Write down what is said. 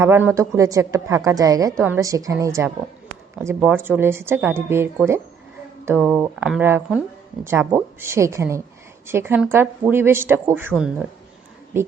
ধাবার মতো খুলেছে একটা ফাঁকা জায়গায়, তো আমরা সেখানেই যাব। যে বর চলে এসেছে গাড়ি বের করে, তো আমরা এখন যাব সেইখানেই। সেখানকার পরিবেশটা খুব সুন্দর।